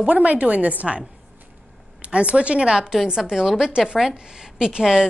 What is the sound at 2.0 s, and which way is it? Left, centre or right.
A woman's voice, right.